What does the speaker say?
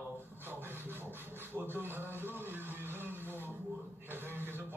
어떤 사람들은 일부에서는 뭐 대통령께서.